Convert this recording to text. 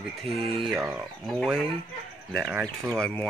វិធីមួយដែលអាចធ្វើឲ្យមាត់។